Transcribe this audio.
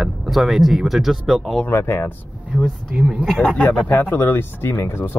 That's why I made tea, which I just spilled all over my pants. It was steaming. Yeah, my pants were literally steaming because it was so